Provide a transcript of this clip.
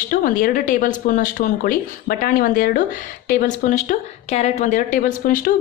ಒಂದು 2 ಟೇಬಲ್ ಸ್ಪೂನಷ್ಟು ಅಂದ್ಕೊಳ್ಳಿ, ಬಟಾಣಿ ಒಂದು 2 ಟೇಬಲ್ ಸ್ಪೂನಷ್ಟು, ಕ್ಯಾರೆಟ್ ಒಂದು 2 ಟೇಬಲ್ ಸ್ಪೂನಷ್ಟು.